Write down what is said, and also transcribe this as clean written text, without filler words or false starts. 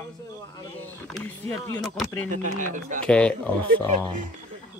Es cierto, yo no compré el mío. Qué oso.